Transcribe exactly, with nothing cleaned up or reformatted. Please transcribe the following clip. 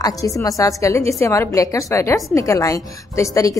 अच्छे से मसाज कर लें, जिससे हमारे black heads white heads निकल आए। तो इस तरीके।